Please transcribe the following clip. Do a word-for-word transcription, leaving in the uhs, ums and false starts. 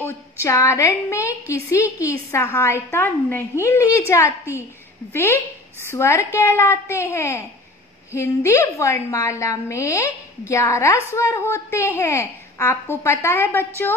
उच्चारण में किसी की सहायता नहीं ली जाती, वे स्वर कहलाते हैं। हिंदी वर्णमाला में ग्यारह स्वर होते हैं। आपको पता है बच्चों?